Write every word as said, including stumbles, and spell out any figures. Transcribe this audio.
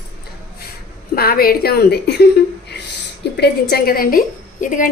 బాగా వేడిగా ఉంది, ఇప్పుడే దించాం కదండి. ఇదిగోండి.